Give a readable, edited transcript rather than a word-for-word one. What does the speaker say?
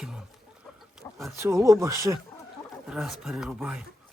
А цю лоба ще раз перерубаю.